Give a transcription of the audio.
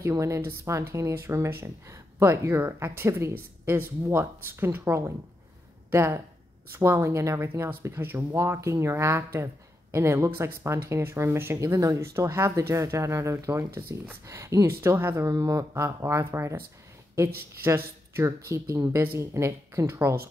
You went into spontaneous remission, but your activities is what's controlling that swelling and everything else, because you're walking, you're active, and it looks like spontaneous remission, even though you still have the degenerative joint disease and you still have the arthritis. It's just you're keeping busy and it controls.